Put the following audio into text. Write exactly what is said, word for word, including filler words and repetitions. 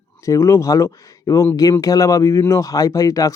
সেগুলোও ভালো এবং গেম খেলা বা বিভিন্ন hi fi task.